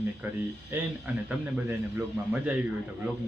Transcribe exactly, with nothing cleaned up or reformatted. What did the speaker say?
કરી એન્ડ. અને તમને બધાને બ્લોગમાં મજા આવી હોય તો બ્લોગને.